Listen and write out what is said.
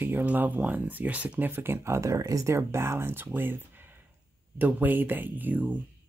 Your loved ones, your significant other? Is there balance with the way that you